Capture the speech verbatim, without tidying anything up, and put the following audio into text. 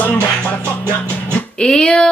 Ew.